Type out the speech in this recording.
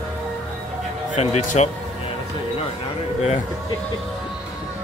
Fendi top. Yeah, that's it, you know it now, don't you? Yeah.